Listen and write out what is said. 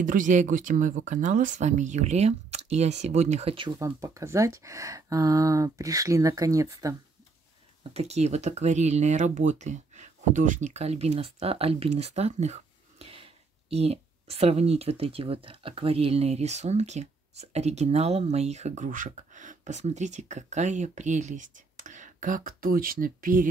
Друзья и гости моего канала, с вами Юлия. И я сегодня хочу вам показать, пришли наконец-то вот такие вот акварельные работы художника Альбины Статных. И сравнить вот эти вот акварельные рисунки с оригиналом моих игрушек. Посмотрите, какая прелесть! Как точно передано.